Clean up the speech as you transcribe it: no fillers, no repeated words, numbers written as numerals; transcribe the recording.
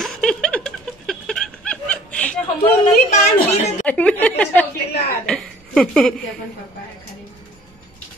अच्छा, हम बांध दी। अपन पापा है खाली।